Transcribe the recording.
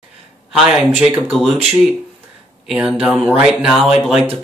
Hi, I'm Jacob Gallucci, and right now I'd like to